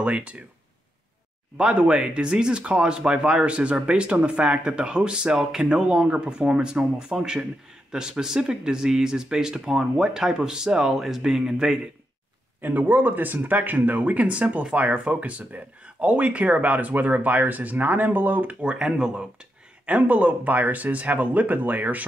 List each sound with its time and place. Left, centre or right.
0.0 s speech: right
1.6 s speech: right
12.6 s speech: right; by 19.2 s centre
19.9 s speech: right